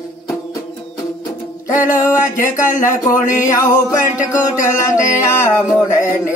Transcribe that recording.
चलो अजकल कुड़ियां पैंट कोट लांदे आ, मुड़े।